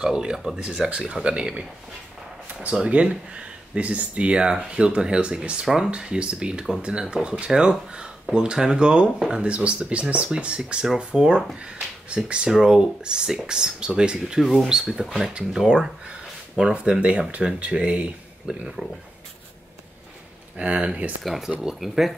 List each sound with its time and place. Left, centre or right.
0.0 s speech: centre
0.8 s speech: centre
2.4 s a sound: right
2.9 s speech: right
20.5 s speech: right
21.2 s speech: centre